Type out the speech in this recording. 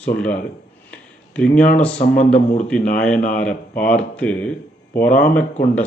சொல்கிறாரு. திருஞான சம்பந்தமூர்த்தி நாயனாரை பார்த்து பொறாமை கொண்ட